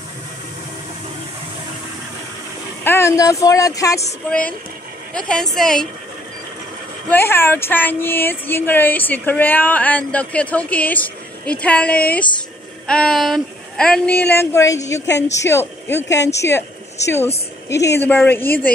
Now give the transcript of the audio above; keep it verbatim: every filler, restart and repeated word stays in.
And for the touch screen, you can see we have Chinese, English, Korean, and Turkish, Italian, um, any language you can choose. You can cho- choose. It is very easy.